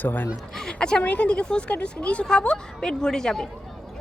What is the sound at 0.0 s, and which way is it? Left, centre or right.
Speech, left.